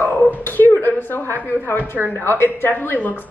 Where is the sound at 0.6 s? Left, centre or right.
Left.